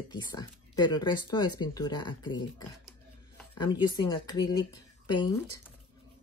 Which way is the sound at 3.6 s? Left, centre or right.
Centre.